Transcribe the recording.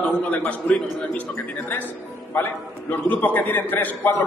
Uno del masculino y uno del mixto que tiene 3, ¿vale? Los grupos que tienen 3, 4.